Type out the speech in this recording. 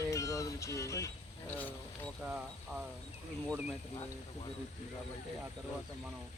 5 రోజులకి ఒక 3 మీటర్లు ఎత్తు పెరుగుతుంది కాబట్టి ఆ తర్వాత మనం.